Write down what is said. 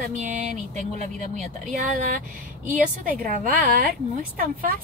También y tengo la vida muy atareada y eso de grabar no es tan fácil.